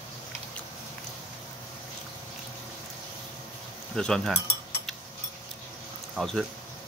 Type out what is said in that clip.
这酸菜好吃。